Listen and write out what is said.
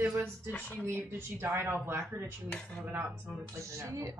Did she dye it all black, or did she leave some of it out and some of it's like her natural